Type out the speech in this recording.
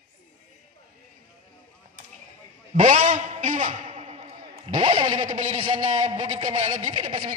2-5. 2-5 kembali di sana Bukit Kramat ada di Pasifik.